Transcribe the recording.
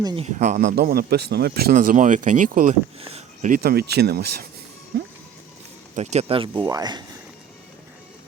А на дому написано: ми пішли на зимові канікули, літом відчинимося. Таке теж буває.